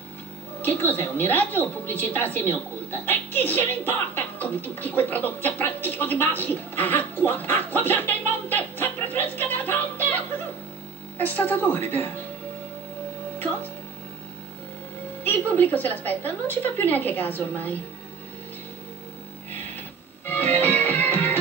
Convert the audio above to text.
Che cos'è, un miraggio o pubblicità semi-occulta? E chi se ne importa? Come tutti quei prodotti a prezzi così bassi. Acqua, acqua Pian del Monte, sempre fresca dalla fonte! È stata tua l'idea. Cosa? Il pubblico se l'aspetta, non ci fa più neanche caso ormai.